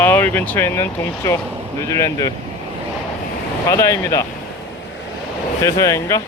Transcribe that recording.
마을 근처에 있는 동쪽 뉴질랜드 바다입니다. 대서양인가?